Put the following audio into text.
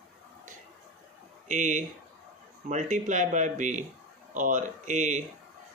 A multiply by B or A.